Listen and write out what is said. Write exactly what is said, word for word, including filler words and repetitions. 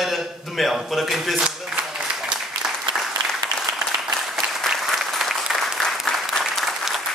De Melo, para quem pensa.